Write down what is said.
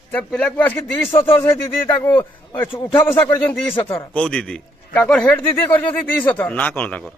ସେ ପିଲାକୁ ଆସିକି 200 ଥର ସେ ଦିଦି ତାକୁ ଉଠା ବସା କରିଛନ୍ତି 200 ଥର। କୋଉ ଦିଦି? ତାଙ୍କର ହେଡ୍ ଦିଦି କରିଛନ୍ତି 200 ଥର। ନା କଣ ତାଙ୍କର?